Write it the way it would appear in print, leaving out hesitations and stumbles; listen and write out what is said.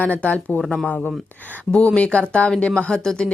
ജ്ഞാനത്താൽ പൂർണ്ണമാകും. ഭൂമി കർത്താവിന്റെ മഹത്വത്തിന്റെ.